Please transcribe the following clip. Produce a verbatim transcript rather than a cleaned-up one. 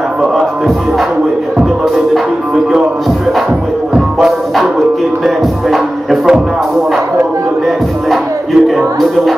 For us to get to it. Still I made the beat for y'all to strip to it. Why don't you do it? Get nasty, baby. And from now on, I call you the nasty lady. You can wiggle.